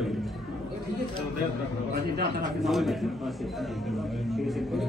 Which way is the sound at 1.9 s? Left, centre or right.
Right.